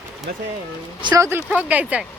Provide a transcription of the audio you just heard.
श्रव, तुला फ्रॉक घ्यायचा आहे.